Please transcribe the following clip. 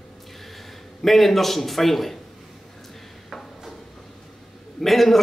Men in nursing, finally. Men in